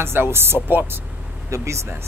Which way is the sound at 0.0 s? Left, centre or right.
Right.